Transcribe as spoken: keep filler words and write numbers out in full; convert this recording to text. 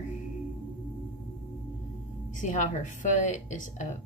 See how her foot is up.